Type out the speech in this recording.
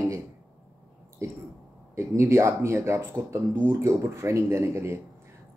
एक नीडी आदमी है, अगर आप उसको तंदूर के ऊपर ट्रेनिंग देने के लिए।